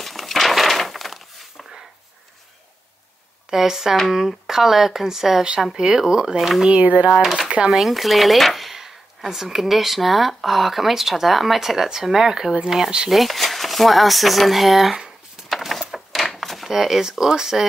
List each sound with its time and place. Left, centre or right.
0.0 s a sound: centre
3.4 s speech: centre
6.8 s speech: right
7.7 s speech: centre
15.4 s a sound: centre
16.7 s speech: centre